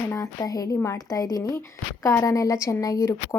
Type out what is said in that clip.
ಅಂತ ಹೇಳಿ ಮಾಡ್ತಾಯಿದ್ದೀನಿ. ಖಾರನೆಲ್ಲ ಚೆನ್ನಾಗಿ ರುಬ್ಕೊಂಡು.